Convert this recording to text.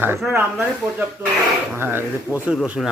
রসুনের আমদানি পর্যাপ্ত। হ্যাঁ, প্রচুর রসুন।